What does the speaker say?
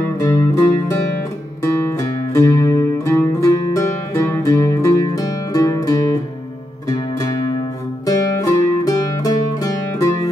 (no speech)